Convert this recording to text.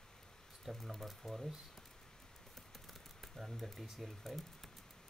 Step number 4 is run the TCL file.